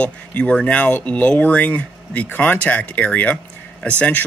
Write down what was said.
You are now lowering the contact area, essentially.